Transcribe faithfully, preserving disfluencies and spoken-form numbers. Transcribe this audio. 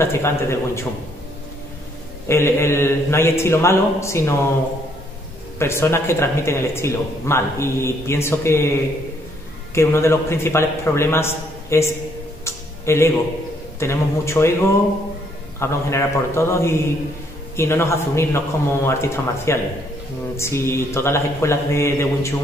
Practicantes del Wing Chun. El, el, no hay estilo malo, sino personas que transmiten el estilo mal. Y pienso que, que uno de los principales problemas es el ego. Tenemos mucho ego, hablo en general por todos, y, y no nos hace unirnos como artistas marciales. Si todas las escuelas de, de Wing Chun.